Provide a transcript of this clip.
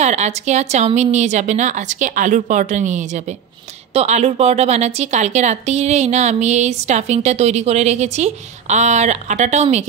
আর আজকে আর চাউমিন নিয়ে যাবে না, আজকে আলুর পরোটা নিয়ে যাবে। তো আলুর পরোটা বানাচ্ছি। কালকে রাত্রিরেই না আমি এই স্টাফিংটা তৈরি করে রেখেছি, আর আটাটাও মেখে।